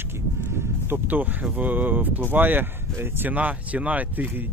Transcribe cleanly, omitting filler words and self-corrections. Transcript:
Тобто впливає ціна тих.